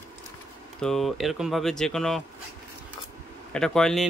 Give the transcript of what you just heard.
তো এরকমভাবে যে কোনো একটা কয়েল নিয়ে।